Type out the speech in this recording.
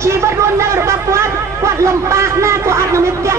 ជីវិតរស់នៅរបស់គាត់គាត់លំបាកណាស់គាត់អត់នឹងមានផ្ទះ។